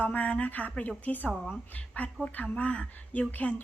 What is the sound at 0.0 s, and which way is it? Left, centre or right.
A woman's voice, left.